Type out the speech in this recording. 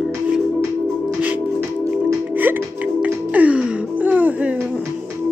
Ach ja.